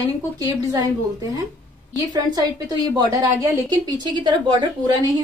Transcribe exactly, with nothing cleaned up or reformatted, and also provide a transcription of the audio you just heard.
को cap design बोलते हैं। ये फ्रंट साइड पे तो ये बॉर्डर आ गया, लेकिन पीछे की तरफ बॉर्डर पूरा नहीं।